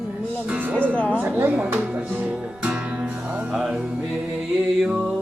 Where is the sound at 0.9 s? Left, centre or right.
Centre.